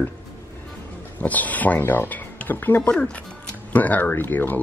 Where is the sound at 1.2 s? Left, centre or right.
Left.